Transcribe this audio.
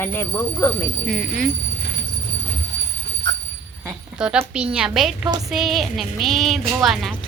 મને બહુ ગમે છે. તો ટપ્પી અહીંયા બેઠો છે અને મેં ધોવા નાખી.